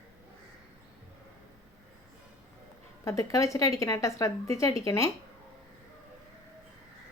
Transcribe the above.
പതുക്കെ വെച്ചിട്ട് അടിക്കണം കേട്ടോ, ശ്രദ്ധിച്ചടിക്കണേ.